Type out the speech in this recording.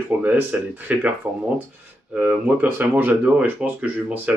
Promesse, elle est très performante. Moi personnellement j'adore et je pense que je vais m'en servir.